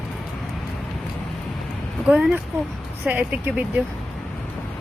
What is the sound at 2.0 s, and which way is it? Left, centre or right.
Speech, centre.